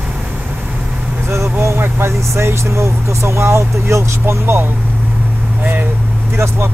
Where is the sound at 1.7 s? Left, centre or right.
Right.